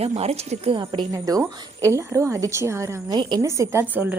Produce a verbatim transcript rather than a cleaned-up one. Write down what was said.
மறைச்சிருக்கு அப்படின்னதும் எல்லாரும் அதிர்ச்சி ஆகிறாங்க. என்ன சித்தார்த் சொல்ற?